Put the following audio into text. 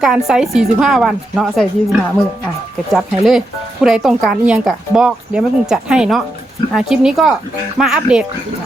การไซส์45 วันเนาะใส่45มื้ออ่ะก็จัดให้เลย ผู้ใดต้องการอีหยังก็บอกเดี๋ยวแม่กุ้งจัดให้เนาะคลิปนี้ก็มาอัปเดต